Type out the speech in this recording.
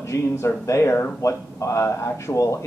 Genes are there, what actual